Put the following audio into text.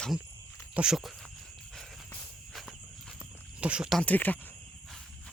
দর্শক, দর্শক, তান্ত্রিকরা।